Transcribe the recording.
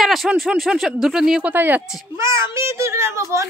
শোন শোন শোন শোন, দুটো নিয়ে কোথায় যাচ্ছিস? মা আমি দুটো নেবো।